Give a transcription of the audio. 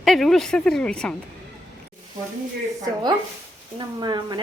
Rules ಅಂದ್ರೆ rules ಅಂತ. So ನಮ್ಮ ಮನೆ.